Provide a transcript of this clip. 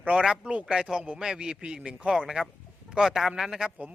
รอรับลูกไกรทองผมแม่ VIP อีกหนึ่งคอกนะครับ ก็ตามนั้นนะครับผม